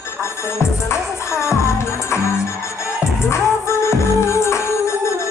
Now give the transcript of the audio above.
I think the love is high. The revolution.